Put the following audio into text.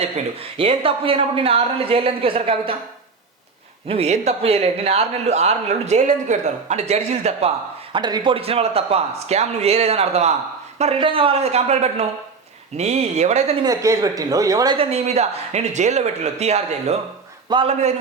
చెప్పిండు. ఏం తప్పు చేయనప్పుడు నేను 6 నెలలు జైలు ఎందుకు వేస్తారు కవిత? నువ్వు ఏం తప్పు చేయలేదు, నేను 6 నెలలు జైలు ఎందుకు పెడతారు? అంటే జడ్జీలు తప్ప, అంటే రిపోర్ట్ ఇచ్చిన వాళ్ళ తప్ప, స్కామ్ నువ్వు చేయలేదని అర్థమా? మరి రిటర్న్గా వాళ్ళ మీద కంప్లైంట్ పెట్టు. నువ్వు నీ ఎవడైతే నీ మీద కేసు పెట్టిండో, ఎవడైతే నీ మీద నేను జైల్లో పెట్టిండో తీహార్ జైల్లో, వాళ్ళ మీద.